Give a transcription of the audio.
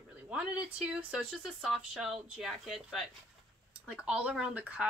Really wanted it to. So it's just a soft shell jacket, but like all around the cuff.